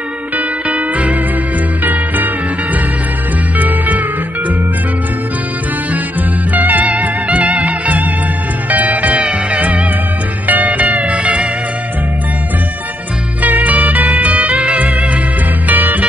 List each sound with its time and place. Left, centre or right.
0.7 s music: right
3.5 s music: right
6.5 s music: right
13.4 s music: right
14.3 s music: right
15.7 s music: right